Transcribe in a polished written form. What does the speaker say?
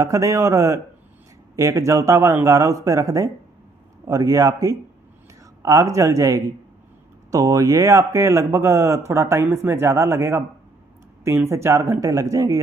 रख दें और एक जलता हुआ अंगारा उस पर रख दें और ये आपकी आग जल जाएगी। तो ये आपके लगभग थोड़ा टाइम इसमें ज़्यादा लगेगा, 3 से 4 घंटे लग जाएंगे।